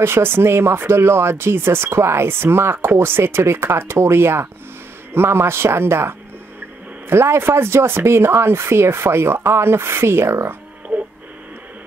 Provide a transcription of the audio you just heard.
Precious name of the Lord Jesus Christ. Mako Setirikatoria. Mama Shanda. Life has just been unfair for you. Unfair.